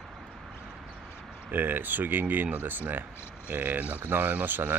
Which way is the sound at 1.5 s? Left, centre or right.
Right.